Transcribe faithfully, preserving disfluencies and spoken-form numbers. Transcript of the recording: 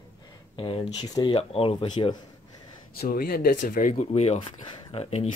and shifted it up all over here. So yeah, that's a very good way of uh, and